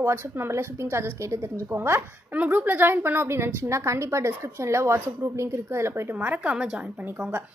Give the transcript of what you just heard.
WhatsApp நம்பரில் shipping charges கேட்டு தெரிஞ்சுக்கோங்க. நம்ம குரூப்பில் ஜாயின் பண்ணோம் அப்படின்னு நினச்சிங்கன்னா கண்டிப்பாக டிஸ்கிரிப்ஷனில் WhatsApp group link இருக்குது, அதில் போய்ட்டு மறக்காமல் ஜாயின் பண்ணிக்கோங்க.